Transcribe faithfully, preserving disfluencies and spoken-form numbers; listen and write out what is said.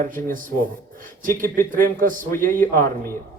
Свого, тільки підтримка своєї армії.